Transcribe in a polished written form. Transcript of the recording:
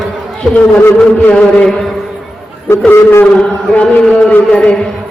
ಶಿವಮೊಗ್ಗ ಅವರೇ, ಮತ್ತು ನಮ್ಮ ರಾಮಲಿಂಗ ಅವರಿದ್ದಾರೆ.